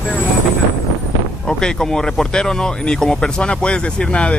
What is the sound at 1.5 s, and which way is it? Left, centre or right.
Speech, centre.